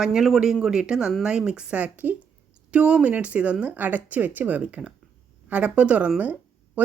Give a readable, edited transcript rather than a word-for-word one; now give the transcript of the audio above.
മഞ്ഞൾ പൊടിയും കൂടിയിട്ട് നന്നായി മിക്സാക്കി 2 മിനിറ്റ്സ് ഇതൊന്ന് അടച്ച് വെച്ച് വേവിക്കണം. അടപ്പ് തുറന്ന്.